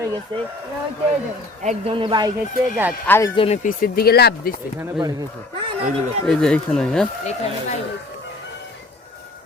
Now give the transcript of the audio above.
গেছে। একজনে বাইক হয়েছে যাক, আরেকজনে পিছের দিকে লাফ দিছে। এই যে এইখানে, হ্যাঁ। এখানে বাইক হয়েছে।